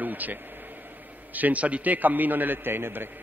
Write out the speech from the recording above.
Luce. Senza di te cammino nelle tenebre.